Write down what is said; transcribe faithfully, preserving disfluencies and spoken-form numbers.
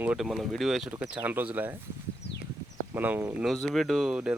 ఇంకోటి, మనం వీడియో వేసేట్టుగా చాలా రోజులే. మనం నూజివీడు.